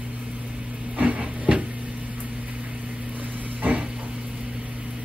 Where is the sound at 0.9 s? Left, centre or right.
Right.